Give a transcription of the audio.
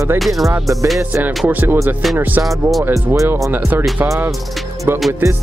They didn't ride the best, and of course it was a thinner sidewall as well on that 35. But with this